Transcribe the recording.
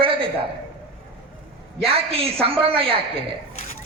ಬೆಳೆದಿದ್ದಾರೆ. ಯಾಕೆ ಈ ಸಂಭ್ರಮ ಯಾಕೆ?